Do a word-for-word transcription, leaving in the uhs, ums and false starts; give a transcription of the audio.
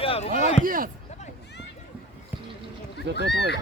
Молодец! Это твой.